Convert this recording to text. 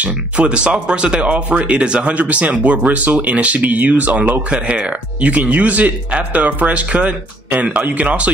For the soft brush that they offer, it is 100% boar bristle and it should be used on low cut hair. You can use it after a fresh cut, and you can also